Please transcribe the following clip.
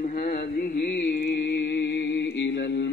هذه إلى.